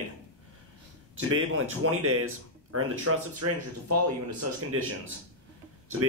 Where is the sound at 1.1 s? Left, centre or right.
Right.